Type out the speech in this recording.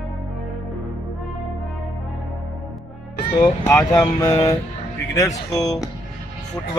दोस्तों आज हम बिगिनर्स को फुट।